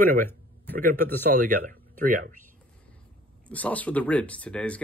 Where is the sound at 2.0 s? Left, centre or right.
Right.